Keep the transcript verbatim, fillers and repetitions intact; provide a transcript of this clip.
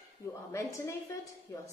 You are mentally fit, you are.